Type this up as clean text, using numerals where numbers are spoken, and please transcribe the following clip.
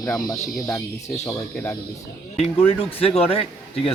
গ্রামবাসীকে ডাক দিছে, সবাইকে ডাক দিছে। করে ঢুকছে ঘরে, ঠিক আছে।